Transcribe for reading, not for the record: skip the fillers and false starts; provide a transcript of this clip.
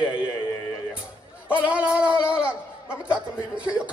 Yeah. Hold on, hold on, hold on, hold on. Let me talk to people.